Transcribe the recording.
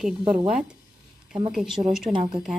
بڕوات کەمەکێکیش ڕۆشتوە ناوکەکان.